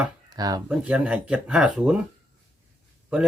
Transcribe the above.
ครับ เพิ่นเขียนให้750เพิ่น